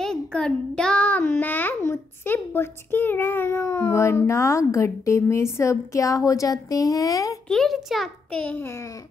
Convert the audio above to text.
गड्ढा, मैं मुझसे बच के रहना, वरना गड्ढे में सब क्या हो जाते हैं? गिर जाते हैं।